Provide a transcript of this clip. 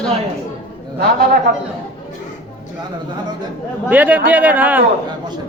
জাহানারা খাতুন। দিয়ে দেন, দিয়ে দেন, হ্যাঁ।